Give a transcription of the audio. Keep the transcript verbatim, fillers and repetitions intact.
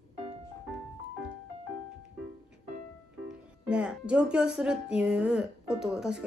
ね、上京するっていうことを確か。